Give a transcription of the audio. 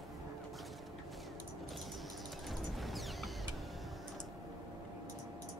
(no speech)